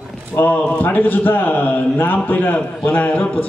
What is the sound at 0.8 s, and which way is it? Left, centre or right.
A man's voice, left.